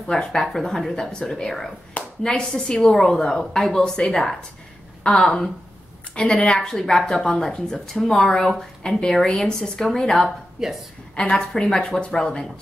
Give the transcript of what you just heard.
Flashback for the 100th episode of Arrow. Nice to see Laurel, though. I will say that. And then it actually wrapped up on Legends of Tomorrow, and Barry and Cisco made up. Yes. And that's pretty much what's relevant.